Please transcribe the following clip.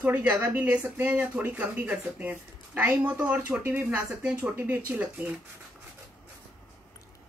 थोड़ी ज़्यादा भी ले सकते हैं या थोड़ी कम भी कर सकते हैं। टाइम हो तो और छोटी भी बना सकते हैं, छोटी भी अच्छी लगती हैं।